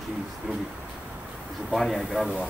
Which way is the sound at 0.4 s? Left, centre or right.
Right.